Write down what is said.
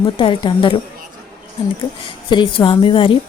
నమ్ముతారట అందరూ. అందుకు శ్రీ స్వామివారి.